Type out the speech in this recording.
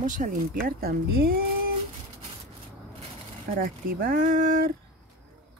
Vamos a limpiar también para activar.